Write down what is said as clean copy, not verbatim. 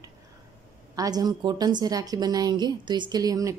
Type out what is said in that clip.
आज हम कॉटन से राखी बनाएंगे, तो इसके लिए हमने